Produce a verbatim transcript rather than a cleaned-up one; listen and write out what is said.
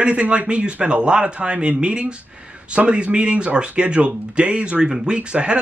Anything like me, you spend a lot of time in meetings. Some of these meetings are scheduled days or even weeks ahead of